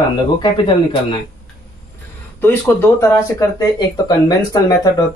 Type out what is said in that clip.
हम लोग को कैपिटल निकालना है। तो इसको दो तरह से करते हैं, एक तो कन्वेंशनल मेथड होता।